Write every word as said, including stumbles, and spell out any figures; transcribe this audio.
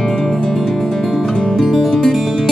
(no speech)